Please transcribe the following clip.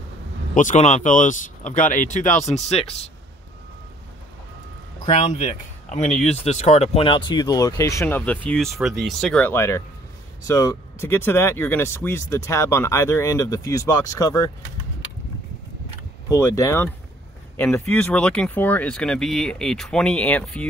What's going on, fellas? I've got a 2006 CrownVic. I'm going to use this car to point out to you the location of the fuse for the cigarette lighter. So to get to that, you're going to squeeze the tab on either end of the fuse box cover, pull it down, and the fuse we're looking for is going to be a 20 amp fuse.